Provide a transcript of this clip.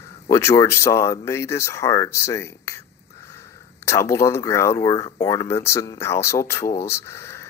What George saw made his heart sink. Tumbled on the ground were ornaments and household tools.